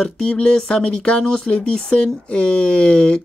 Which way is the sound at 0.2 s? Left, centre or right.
Left.